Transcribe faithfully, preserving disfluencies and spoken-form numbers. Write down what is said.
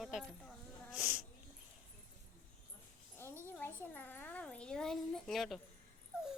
ഇങ്ങോട്ടേക്ക്. എനിക്ക് പക്ഷെ നാണം വരുമായിരുന്നു. ഇങ്ങോട്ടോ.